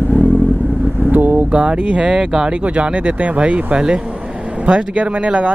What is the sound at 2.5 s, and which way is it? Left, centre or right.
Speech, right.